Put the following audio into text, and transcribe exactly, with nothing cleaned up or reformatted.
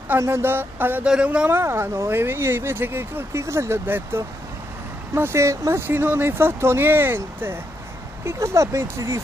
Andando a, a dare una mano, e io invece che, che cosa gli ho detto? Ma se, ma se non hai fatto niente, che cosa pensi di